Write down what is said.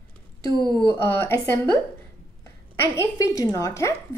to assemble. And if we do not have,